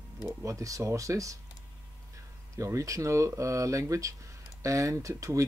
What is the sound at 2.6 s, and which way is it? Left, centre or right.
Speech, right.